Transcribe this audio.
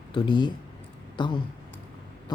ตัวนี้ ต้อง